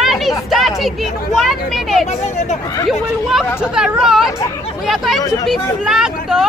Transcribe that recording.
Run is starting in 1 minute. You will walk to the road. We are going to be flagged off.